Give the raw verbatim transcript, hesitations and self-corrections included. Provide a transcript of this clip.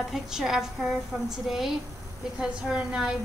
A picture of her from today because her and I.